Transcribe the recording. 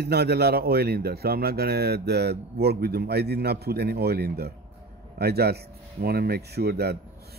Not a lot of oil in there, so I'm not gonna work with them. I did not put any oil in there. I just want to make sure that.